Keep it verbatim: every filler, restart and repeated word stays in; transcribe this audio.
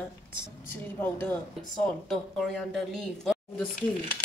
Chili powder, salt, coriander leaf, the skin.